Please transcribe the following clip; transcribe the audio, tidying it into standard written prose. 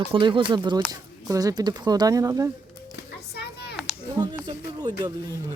Коли його заберуть? Коли вже піде похолодання, добре? Його не заберуть, але він.